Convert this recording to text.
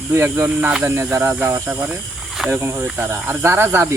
দুই একজন না জানে যারা যাওয়া আসা করে এরকমভাবে তারা। আর যারা যাবে।